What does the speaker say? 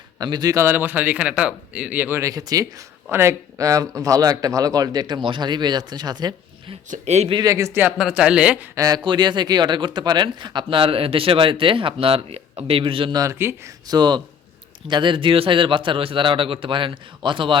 আমি দুই কালারের মশারি এখানে একটা ইয়ে করে রেখেছি। অনেক ভালো একটা ভালো কোয়ালিটির একটা মশারি পেয়ে যাচ্ছেন সাথে। সো এই বেবি প্যাকেজটি আপনারা চাইলে কোরিয়া থেকেই অর্ডার করতে পারেন আপনার দেশের বাড়িতে আপনার বেবির জন্য আর কি। সো যাদের জিরো সাইজের বাচ্চা রয়েছে তারা অর্ডার করতে পারেন, অথবা।